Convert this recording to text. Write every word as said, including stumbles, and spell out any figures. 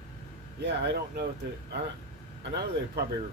Yeah, I don't know if they... I, I know they probably